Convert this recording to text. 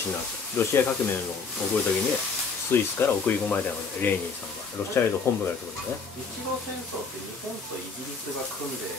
なんですよ。ロシア革命の起こる時にスイスから送り込まれたので、レーニンさんは。ロスチャイルド本部があるところですね。日露戦争って日本とイギリスが組んで。